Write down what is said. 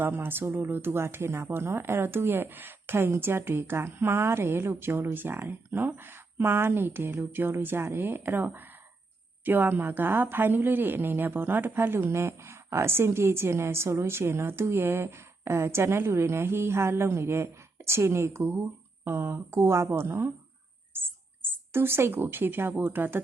သွားမှာဆိုလို့သူကထင်တာပေါ့နော်အဲ့တော့သူ့ရဲ့ခံယူချက်တွေကမှားတယ်လို့ပြောလို့ရတယ်နော်မှားနေတယ်လို့ပြောလို့ရတယ်အဲ့တော့ပြောရမှာကဖိုင်နူးလေးတွေအနေနဲ့ပေါ့နော်တစ်ဖက်လူနဲ့အဆင်ပြေခြင်းနဲ့ဆိုလို့ရှိရင်တော့သူ့ရဲ့ကျန်တဲ့လူတွေနဲ့ဟီးဟာလုပ်နေတဲ့အခြေအနေကိုကိုကပေါ့နော်သူ့စိတ်ကိုဖြေဖျောက်ဖို့အတွက်။